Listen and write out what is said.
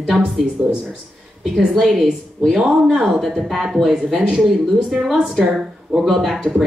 Dumps these losers. Because ladies, we all know that the bad boys eventually lose their luster or go back to prison.